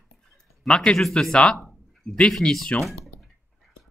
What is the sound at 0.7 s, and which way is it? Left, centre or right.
Speech, centre.